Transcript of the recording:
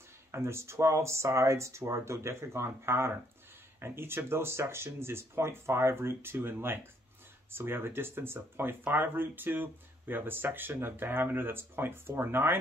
And there's 12 sides to our dodecagon pattern. And each of those sections is 0.5 root 2 in length. So we have a distance of 0.5 root 2. We have a section of diameter that's 0.49